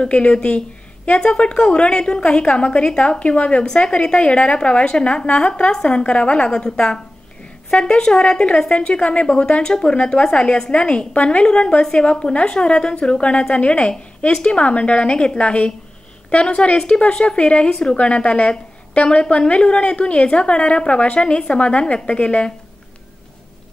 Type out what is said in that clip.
केली होती. याचा फटका उरण येथून काही कामाकरिता किंवा व्यवसायाकरिता येणाऱ्या प्रवाशांना नाहक त्रास सहन करावा लागत होता. सध्या शहरातील रस्त्यांची कामे बहुतांश पूर्णत्वास आली असल्याने पनवेल उरण बस सेवा पुन्हा शहरातून सुरू करण्याचा निर्णय एसटी महामंडळाने घेतला आहे. त्यानुसार एसटी बसच्या फेऱ्याही सुरू करण्यात आल्या आहेत. त्यामुळे पनवेल उरण येथून ये जा करणाऱ्या प्रवाशांनी समाधान व्यक्त केलं आहे.